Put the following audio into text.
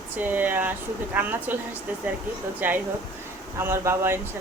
হচ্ছে সুখে কান্না চলে আসতেছে আর কি। তো যাই হোক, আমার বাবা।